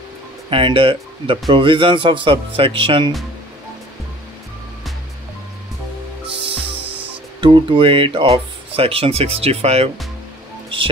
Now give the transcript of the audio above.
And the provisions of subsection 2 to 8 of section 65.